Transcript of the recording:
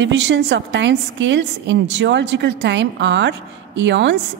Divisions of time scales in geological time are eons.